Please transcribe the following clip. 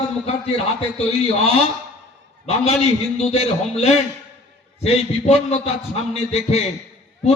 মুখার্জির হাতে তৈরি হওয়া বাঙালি হিন্দুদের হোমল্যান্ড, সেই বিপন্নতার সামনে দেখে।